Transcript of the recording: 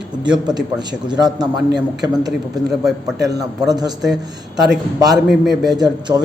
ઉદ્યોગપતિ પણ છે. ગુજરાતના માનનીય મુખ્યમંત્રી ભૂપેન્દ્રભાઈ પટેલના વરદ હસ્તે તારીખ 12મી મે 2024.